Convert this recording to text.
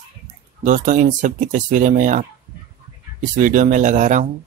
दोस्तों, इन सब की तस्वीरें मैं आप इस वीडियो में लगा रहा हूँ।